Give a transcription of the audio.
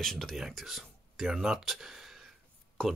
To the actors. They are not going.